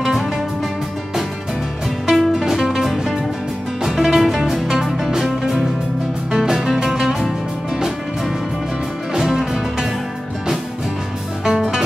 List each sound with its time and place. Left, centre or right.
2.0 s music: centre
9.1 s music: centre
11.4 s music: centre